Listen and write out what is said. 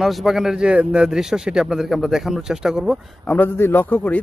আনারস বাগানের যে দৃশ্য সেটি আপনাদেরকে আমরা দেখানোর চেষ্টা করব। আমরা যদি লক্ষ্য করি।